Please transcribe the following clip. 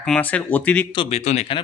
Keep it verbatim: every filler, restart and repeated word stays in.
মাসের অতিরিক্ত বেতন এখানে।